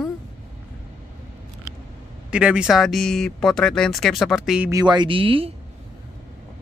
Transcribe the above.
Tidak bisa di potret landscape seperti BYD.